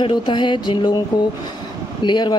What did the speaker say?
होता है। जिन लोगों को लेयर।